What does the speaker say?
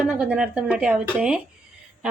தான் கொஞ்ச நேரத்துக்கு முன்னாடி அவிச்சேன்.